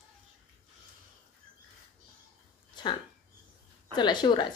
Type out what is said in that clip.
छान. चला शिवराज.